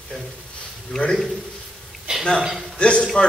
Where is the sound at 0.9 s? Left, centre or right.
Centre.